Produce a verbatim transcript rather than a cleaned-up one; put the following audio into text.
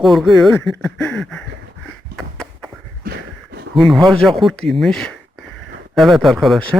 Korkuyor. Hunharca kurt inmiş. Evet arkadaşlar.